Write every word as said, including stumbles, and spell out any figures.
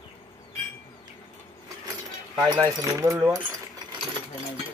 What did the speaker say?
ภายในสนิมล้วนๆ